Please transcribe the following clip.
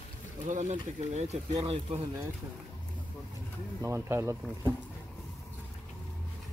No solamente que le eche tierra y después se le eche la corta encima. No va a entrar el otro muchacho.